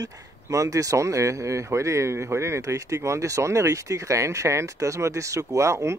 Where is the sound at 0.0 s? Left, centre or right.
Right.